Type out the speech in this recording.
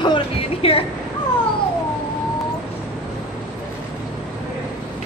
I want to be in here. Oh.